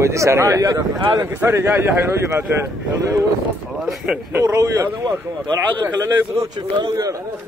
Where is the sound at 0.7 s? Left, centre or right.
Right.